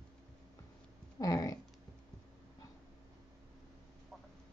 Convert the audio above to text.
All right.